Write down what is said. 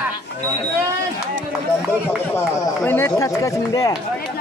Oi, net touch ka·chimde.